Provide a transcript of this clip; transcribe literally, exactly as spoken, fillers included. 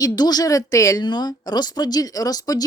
І дуже ретельно розподіляємо.